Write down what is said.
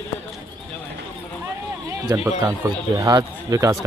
जनपद कानपुर देहात विकास।